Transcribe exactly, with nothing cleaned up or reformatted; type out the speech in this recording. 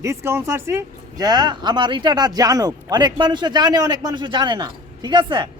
Discount ছাড়ছি যে আমার ইটাটা জানুক, অনেক মানুষে জানে, অনেক মানুষে জানে না, ঠিক আছে?